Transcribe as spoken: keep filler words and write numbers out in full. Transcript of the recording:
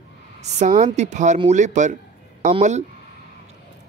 शांति फार्मूले पर अमल।